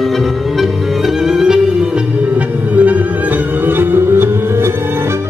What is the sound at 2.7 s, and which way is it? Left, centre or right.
Music, right.